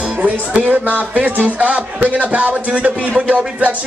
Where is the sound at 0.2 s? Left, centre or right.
Right.